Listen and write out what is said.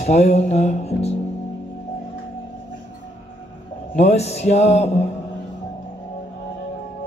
2 Uhr nachts, neues Jahr.